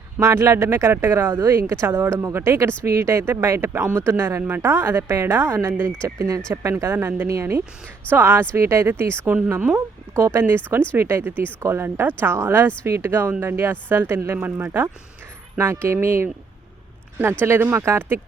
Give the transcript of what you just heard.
మాట్లాడడమే కరెక్ట్గా రాదు, ఇంకా చదవడం ఒకటి. ఇక్కడ స్వీట్ అయితే బయట అమ్ముతున్నారనమాట. అదే పేడ నందినికి చెప్పాను కదా నందిని అని. సో ఆ స్వీట్ అయితే తీసుకుంటున్నాము. కూపన్ తీసుకొని స్వీట్ అయితే తీసుకోవాలంట. చాలా స్వీట్గా ఉందండి, అస్సలు తినలేమన్నమాట. నాకేమీ నచ్చలేదు. మా కార్తీక్.